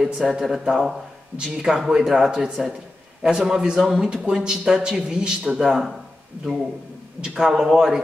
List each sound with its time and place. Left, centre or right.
0.0 s speech: centre
7.2 s speech: centre